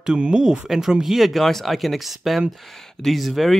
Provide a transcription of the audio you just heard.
To move. And from here, guys, I can expand these very,